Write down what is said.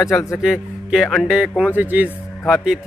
चल सके कि अंडे कौन सी चीज़ खाती थी।